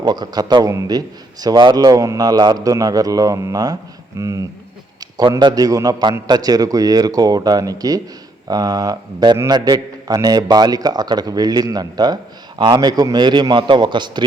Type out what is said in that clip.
ఒక కథ ఉంది. శివార్లో ఉన్న లార్దు నగర్లో ఉన్న కొండ దిగున పంట చెరుకు ఏరుకోవడానికి బెర్నడెట్ అనే బాలిక అక్కడికి వెళ్ళిందంట. ఆమెకు మేరీమాత ఒక స్త్రీ.